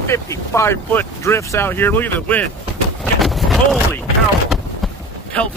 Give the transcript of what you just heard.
55-foot drifts out here. Look at the wind. Holy cow. Pelting.